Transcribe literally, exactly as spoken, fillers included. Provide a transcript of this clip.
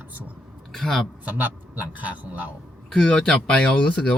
ส่วน ครับ สำหรับหลังคาของเรา คือเราจับไปเรารู้สึกเลย